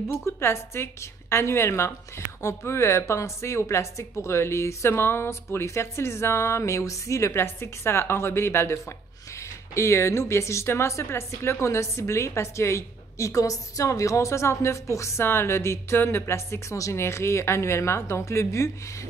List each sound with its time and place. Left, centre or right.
0.1 s a woman's voice: left